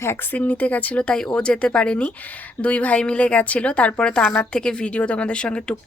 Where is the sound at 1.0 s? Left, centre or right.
Centre.